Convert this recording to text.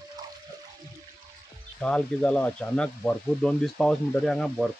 काल कितें जालां, अचानक भरपूर 2 दीस पावस म्हणटकीर हांगा भरपूर.